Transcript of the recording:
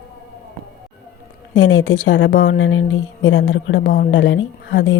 నేనైతే చాలా బాగున్నానండి. మీరందరూ కూడా బాగుండాలని ఆ దేవుని.